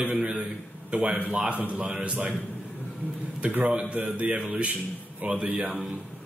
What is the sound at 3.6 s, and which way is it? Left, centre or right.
A man's voice, right.